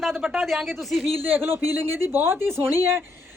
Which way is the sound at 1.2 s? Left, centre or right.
Right.